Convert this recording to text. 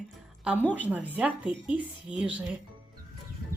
А можна взяти і свіже.